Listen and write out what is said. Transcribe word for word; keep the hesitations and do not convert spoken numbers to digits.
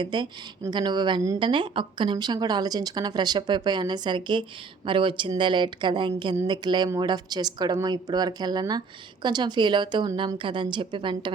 అయితే ఇంకా నువ్వు వెంటనే ఒక్క నిమిషం కూడా ఆలోచించకుండా ఫ్రెష్ అప్ అయిపోయి అనేసరికి, మరి వచ్చిందే లేట్ కదా, ఇంకెందుకులే మూడ్ ఆఫ్ చేసుకోవడము, ఇప్పుడు వరకు వెళ్ళనా కొంచెం ఫీల్ అవుతూ ఉన్నాం కదా అని చెప్పి వెంట.